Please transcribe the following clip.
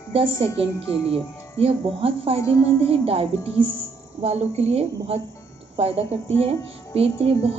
10 second के लिए। यह बहुत फ़ायदेमंद है, डायबिटीज़ वालों के लिए बहुत फ़ायदा करती है, पेट के लिए बहुत।